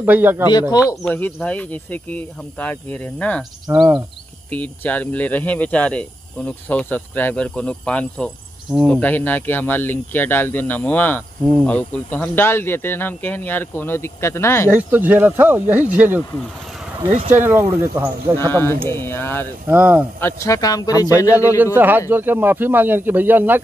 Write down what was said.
भैया का देखो वहीद भाई, जैसे कि हम का कह रहे हैं ना, हाँ, कि तीन चार मिले रहे बेचारे, कोनो 100 सब्सक्राइबर, कोनो 500, तो कहे ना कि हमार लिंकिया डाल दियो नमवा, और कुल तो हम डाल देते हैं, हम कहेन यार कोनो दिक्कत ना है। यही तो झेलत हो, यही झेले तू, यही चैनल उड़ गए तो हाँ, खत्म हो गए। नहीं यार। हाँ। अच्छा काम करे। हम भैया लोग इनसे हाथ जोड़ के माफी मांगे कि भैया ना।